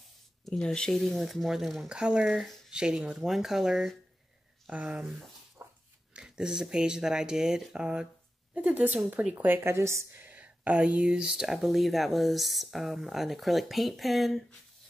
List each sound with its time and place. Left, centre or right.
0.5 s speech: centre
4.6 s speech: centre
5.6 s dog: right
6.1 s speech: centre; by 10.2 s right
10.2 s speech: centre